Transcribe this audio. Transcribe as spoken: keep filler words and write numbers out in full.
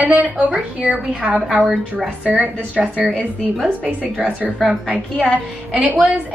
And then over here we have our dresser. This dresser is the most basic dresser from IKEA, and it was